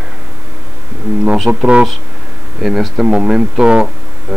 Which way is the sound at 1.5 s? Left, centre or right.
Centre.